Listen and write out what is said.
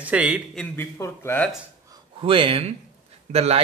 Said in before class, when the light